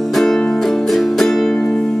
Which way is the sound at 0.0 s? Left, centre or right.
Centre.